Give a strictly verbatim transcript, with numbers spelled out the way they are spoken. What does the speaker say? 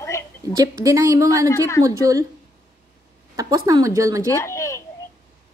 Jeep, din ang imo nga ano, Jeep module. Tapos ng module mo, Jeep?